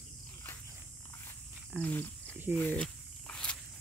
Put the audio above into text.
And here.